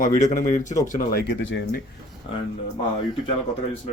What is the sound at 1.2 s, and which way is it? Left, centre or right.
Speech, left.